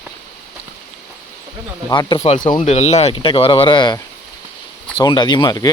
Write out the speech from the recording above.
Water fall sound நல்லா கிட்டக்க வர வர சவுண்டு அதிகமாக இருக்குது.